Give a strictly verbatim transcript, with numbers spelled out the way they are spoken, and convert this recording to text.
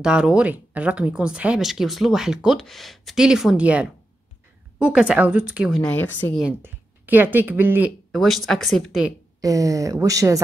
ضروري الرقم يكون صحيح باش كيوصلوا واحد الكود في التليفون ديالو. وكتعاودوا تكيو هنايا في siguiente، كيعطيك باللي واش ت accepter، آه واش.